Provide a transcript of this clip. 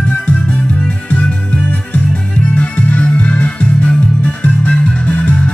(no speech)